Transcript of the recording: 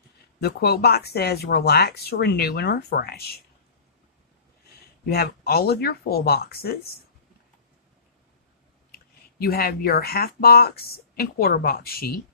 The quote box says relax, renew, and refresh. You have all of your full boxes. You have your half box and quarter box sheet.